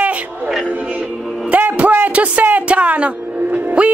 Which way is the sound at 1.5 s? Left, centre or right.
Right.